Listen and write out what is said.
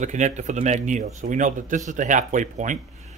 The connector for the magneto. So we know that this is the halfway point.